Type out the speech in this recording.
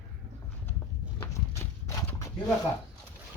Kel baqa.